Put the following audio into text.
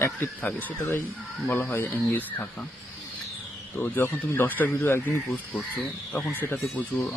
Active থাকে, সেটাকেই বলা হয় এঙ্গেজ থাকা। তো যখন তুমি 10টা ভিডিও একদিনই পোস্ট করছো, তখন সেটাতে প্রচুর।